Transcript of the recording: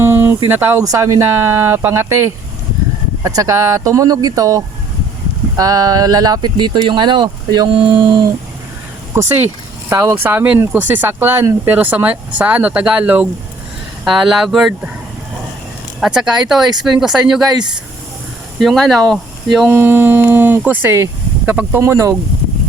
Tinatawag sa amin na pangate. At saka tumunog ito, lalapit dito yung ano, yung kusi. Tawag sa amin kusi saklan, pero sa ano Tagalog, lovebird. At saka ito, explain ko sa inyo guys. Yung ano, yung kusi kapag tumunog,